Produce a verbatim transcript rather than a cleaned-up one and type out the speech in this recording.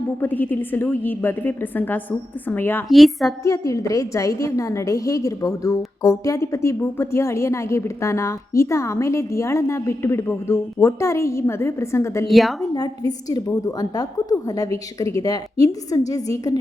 ಭೂಪತಿಗೆ ತಿಳಿಸಲು ಈ ಮದುವೆ ಪ್ರಸಂಗ ಸೂಕ್ತ ಸಮಯ. ಈ ಸತ್ಯ ತಿಳಿದ್ರೆ ಜಯದೇವ್ನ ನಡೆ ಹೇಗಿರಬಹುದು? ಕೋಟ್ಯಾಧಿಪತಿ ಭೂಪತಿಯ ಅಳಿಯನಾಗೇ ಬಿಡ್ತಾನ? ಈತ ಆಮೇಲೆ ದಿಯಾಳನ್ನ ಬಿಟ್ಟು ಬಿಡಬಹುದು. ಒಟ್ಟಾರೆ ಈ ಮದುವೆ ಪ್ರಸಂಗದಲ್ಲಿ ಯಾವೆಲ್ಲ ಟ್ವಿಸ್ಟ್ ಇರಬಹುದು ಅಂತ ಕುತೂಹಲ ವೀಕ್ಷಕರಿಗಿದೆ. ಇಂದು ಸಂಜೆ ಜೀ ಕನ್ನಡ.